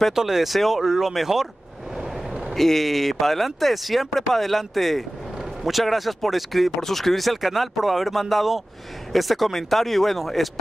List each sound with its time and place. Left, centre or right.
0.1 s speech: centre
2.0 s vehicle: centre
2.5 s speech: centre